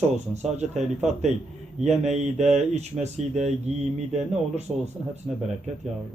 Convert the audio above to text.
Olsun. Sadece telifat değil. Yemeği de, içmesi de, giyimi de ne olursa olsun hepsine bereket yağıyor.